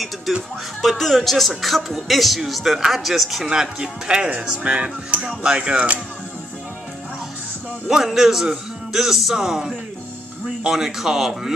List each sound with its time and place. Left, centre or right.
0.8 s speech: centre
3.4 s a man's voice: centre
7.9 s a man's voice: centre